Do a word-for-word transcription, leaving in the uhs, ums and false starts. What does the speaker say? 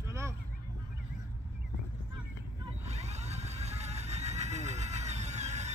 चलो।